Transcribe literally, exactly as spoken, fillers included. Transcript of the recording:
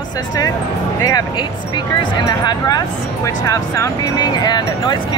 Assistant. They have eight speakers in the headrests, which have sound beaming and noise